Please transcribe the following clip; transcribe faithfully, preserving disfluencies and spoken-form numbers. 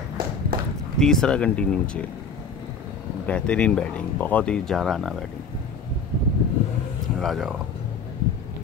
तीसरा कंटिन्यू छः। बेहतरीन बैटिंग, बहुत ही जाराना बैटिंग, लाजवाब।